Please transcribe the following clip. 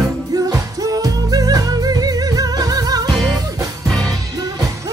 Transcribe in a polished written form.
You told me to leave you alone.